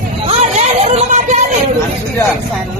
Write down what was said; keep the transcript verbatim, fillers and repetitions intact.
ఆ, లేని రుణమాఫీ అది.